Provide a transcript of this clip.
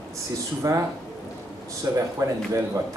C'est souvent ce vers quoi la nouvelle va.